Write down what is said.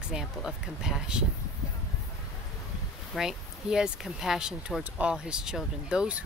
Example of compassion, right? He has compassion towards all his children, those